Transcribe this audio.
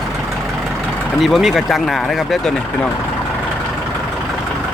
อันนี้บ่มีกระจังหน้านะครับเด้อตัวนี้พี่น้อง